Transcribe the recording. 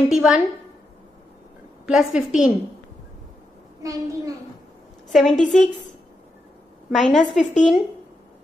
21 plus 15. 99. 76 minus 15.